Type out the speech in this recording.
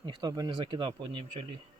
Ніхто би не закидав по одній бджолі.